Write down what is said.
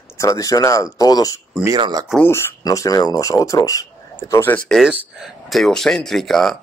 Tradicional, todos miran la cruz, no se miran unos a otros. Entonces es teocéntrica.